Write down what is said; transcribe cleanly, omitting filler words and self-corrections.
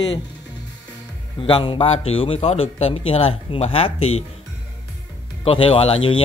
Gần 3 triệu mới có được tay mic như thế này, nhưng mà hát thì có thể gọi là như nhau.